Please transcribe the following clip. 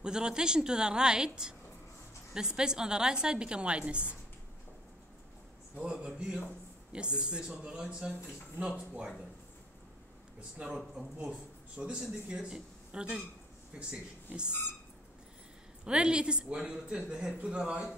With rotation to the right, the space on the right side become wideness. However, here, the space on the right side is not wider. It's narrowed on both. So this indicates rotation. Fixation. Yes. Rarely it is. When you rotate the head to the right,